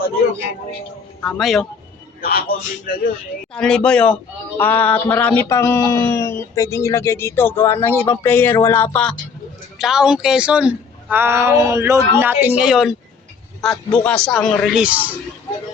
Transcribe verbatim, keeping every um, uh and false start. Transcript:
Amay oh. Stanley Boy oh. At marami pang pwedeng ilagay dito. Gawa ng ibang player, wala pa. Tiaong Quezon ang load natin ngayon at bukas ang release.